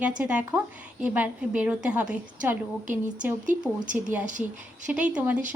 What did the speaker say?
গেছে দেখো, এবার বেরোতে হবে। চলো ওকে নিচে অবধি পৌঁছে দিয়ে আসি, সেটাই তোমাদের।